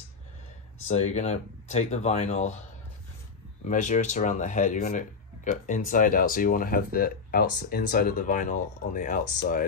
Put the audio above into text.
So you're gonna take the vinyl, measure it around the head. You're gonna go inside out, so you want to have the inside of the vinyl on the outside.